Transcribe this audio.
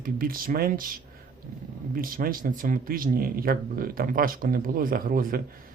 Більш-менш на цьому тижні, як би там важко не було, загрози.